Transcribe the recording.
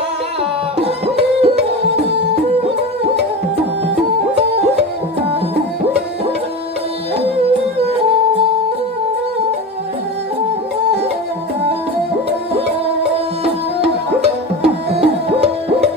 (no speech)